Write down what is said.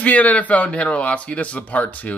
NFL and Dan Orlovsky. This is a part two.